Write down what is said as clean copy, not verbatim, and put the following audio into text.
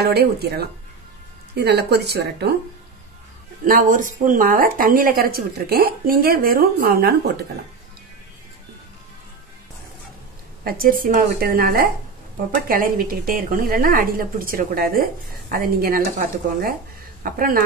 பாலோடய ஊற்றிடலாம். இது நல்லா கொதிச்சு வரட்டும். நான் ஒரு ஸ்பூன் மாவை தண்ணியில் கரைச்சி விட்டுருக்கேன். நீங்கள் வெறும் மாவுனாலும் போட்டுக்கலாம். பச்சரிசி மாவு விட்டதுனால அப்பப்போ கிளறி விட்டுக்கிட்டே இருக்கணும், இல்லைன்னா அடியில் பிடிச்சிடக்கூடாது. அதை நீங்கள் நல்லா பார்த்துக்கோங்க. அப்புறம் நான்